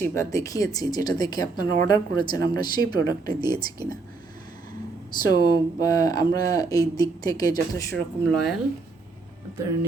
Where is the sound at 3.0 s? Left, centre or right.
Right.